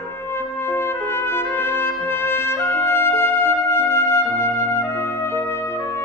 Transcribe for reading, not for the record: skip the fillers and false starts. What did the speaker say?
(no speech)